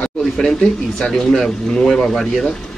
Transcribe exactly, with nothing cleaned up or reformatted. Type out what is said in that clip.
Algo diferente y sale una nueva variedad.